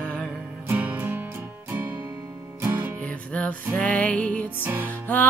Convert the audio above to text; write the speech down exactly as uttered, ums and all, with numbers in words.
If the fates